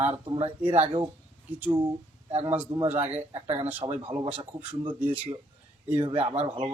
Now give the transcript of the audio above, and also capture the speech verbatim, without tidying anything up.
আর তোমরা এর আগেও কিছু এক মাস দু মাস আগে একটা গানে সবাই ভালোবাসা খুব সুন্দর দিয়েছিল, এইভাবে আবার ভালো।